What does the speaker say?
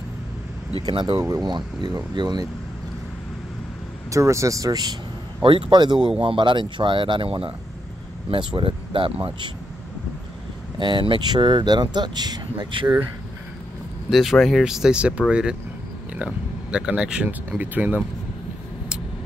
You cannot do it with one. You will need two resistors, or you could probably do it with one, but I didn't try it. I didn't want to mess with it that much. And make sure they don't touch. Make sure this right here stays separated, you know, the connections in between them.